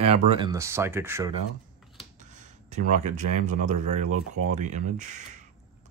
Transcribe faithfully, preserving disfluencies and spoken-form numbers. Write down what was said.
Abra in the Psychic Showdown. Team Rocket James, another very low quality image.